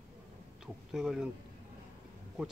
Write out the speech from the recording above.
독도에 관련.